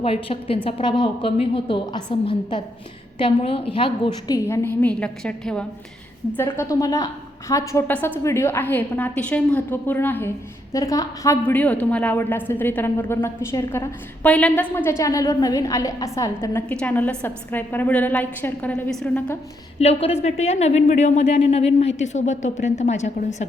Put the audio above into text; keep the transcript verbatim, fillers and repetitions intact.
वाईट शक्तींचा प्रभाव कमी होतो असं म्हणतात. त्यामुळं ह्या गोष्टी ह्या नेहमी लक्षात ठेवा. जर का तुम्हाला हा छोटासाच व्हिडिओ आहे पण अतिशय महत्त्वपूर्ण आहे. जर का हा व्हिडिओ तुम्हाला आवडला असेल तर इतरांबरोबर नक्की शेअर करा. पहिल्यांदाच माझ्या चॅनलवर नवीन आले असाल तर नक्की चॅनलला सबस्क्राईब करा, व्हिडिओला लाईक शेअर करायला विसरू नका. लवकरच भेटूया नवीन व्हिडिओमध्ये आणि नवीन माहितीसोबत. तोपर्यंत माझ्याकडून सगळं.